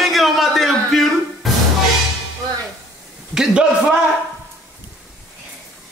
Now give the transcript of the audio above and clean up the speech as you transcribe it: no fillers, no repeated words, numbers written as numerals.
Ain't get on my damn computer. Why? Get duck fly.